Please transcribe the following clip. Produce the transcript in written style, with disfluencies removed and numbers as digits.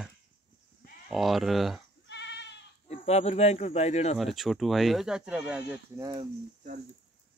और power bank भाई देना हमारे छोटू भाई।